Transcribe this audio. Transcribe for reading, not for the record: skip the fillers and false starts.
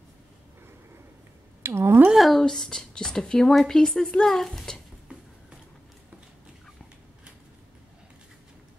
Almost. Just a few more pieces left.